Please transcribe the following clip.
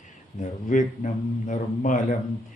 നിർവിഘ്നം നിർമ്മലം.